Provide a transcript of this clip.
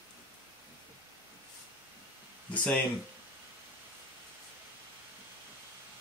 The same.